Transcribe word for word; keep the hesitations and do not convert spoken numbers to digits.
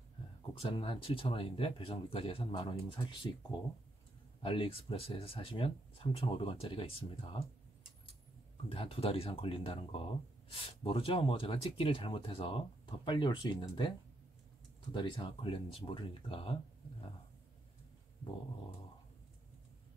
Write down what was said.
국산은 한 칠천 원인데 배송비까지 해서 만 원이면 사실 수 있고, 알리익스프레스에서 사시면 삼천오백 원짜리가 있습니다. 근데 한 두 달 이상 걸린다는 거 모르죠. 뭐 제가 찍기를 잘못해서 더 빨리 올 수 있는데 두 달 이상 걸렸는지 모르니까, 뭐.